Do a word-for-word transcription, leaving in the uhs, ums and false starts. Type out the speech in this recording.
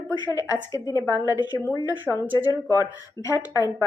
সালে আজকের দিনে বাংলাদেশে মূল্য সংযোজন কর ভ্যাট আইন।